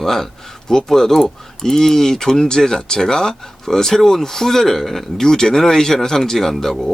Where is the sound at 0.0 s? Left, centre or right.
Centre.